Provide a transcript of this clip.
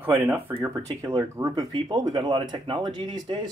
Quite enough for your particular group of people. We've got a lot of technology these days.